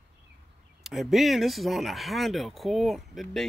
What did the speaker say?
And being this is on a Honda Accord, the